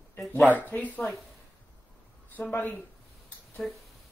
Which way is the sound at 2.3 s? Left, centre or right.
Left.